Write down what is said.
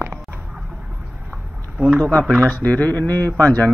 Untuk kabelnya sendiri ini panjangnya